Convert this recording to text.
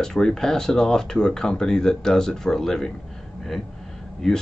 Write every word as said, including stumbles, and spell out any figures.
where you pass it off to a company that does it for a living. Okay? You